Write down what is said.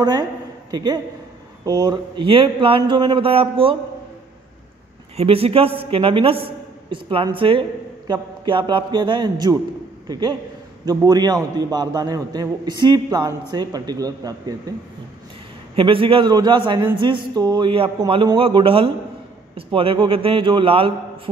रहे हैं, ठीक है। और ये प्लांट जो मैंने बताया आपको हिबिस्कस कैनाबिनस, इस प्लांट से क्या क्या प्राप्त किया जाता है? जूट, ठीक है। जो बोरियां होती है, बारदाने होते हैं, वो इसी प्लांट से पर्टिकुलर प्राप्त किए जाते हैं। हिबिस्कस रोजा साइनेंसिस, तो ये आपको मालूम होगा, गुड़हल इस पौधे को कहते हैं, जो लाल।